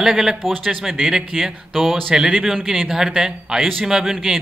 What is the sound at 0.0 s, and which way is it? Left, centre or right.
Speech, centre.